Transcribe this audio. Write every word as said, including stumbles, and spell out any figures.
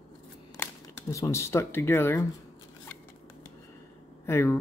This one's stuck together. A